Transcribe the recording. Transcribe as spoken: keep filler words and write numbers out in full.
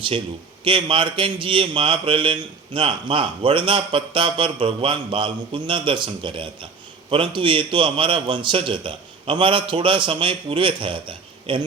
પૂછેલું કે માર્કંડજીએ મહાપ્રલયના માં વડના પત્તા પર ભગવાન બાલમુકુંદના દર્શન કર્યા હતા, પરંતુ એ તો અમારા વંશજ હતા, અમારા થોડા સમય પૂર્વે થયા હતા. એમ.